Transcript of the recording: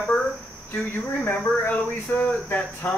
Do you remember, Eloisa, that time?